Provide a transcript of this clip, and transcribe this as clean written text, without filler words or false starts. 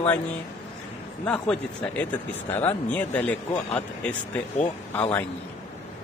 Алании. Находится этот ресторан недалеко от СТО Алании.